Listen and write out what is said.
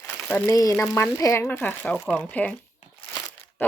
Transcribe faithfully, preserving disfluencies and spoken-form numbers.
ตอนนี้น้ำมันแพงนะคะข้าวของแพง